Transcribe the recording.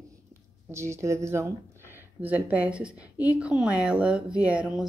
de televisão dos LPS, e com ela vieram os